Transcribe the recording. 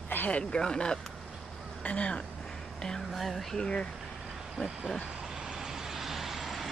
Head growing up and out down low here with the